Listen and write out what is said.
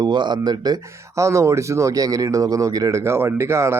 എന്നിട്ട് അതൊന്ന് ഓടിച്ച് നോക്കി എങ്ങനെയുണ്ടെന്നൊക്കെ നോക്കിയിട്ട് എടുക്കുക. വണ്ടി കാണാൻ.